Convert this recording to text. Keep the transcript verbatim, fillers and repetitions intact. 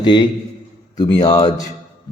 তুমি আজ।